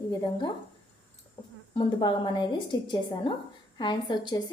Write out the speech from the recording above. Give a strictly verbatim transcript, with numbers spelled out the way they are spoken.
ఈ విధంగా ముందు భాగం అనేది స్టిచ్ చేశాను. హ్యాండ్స్ వచ్చేసి.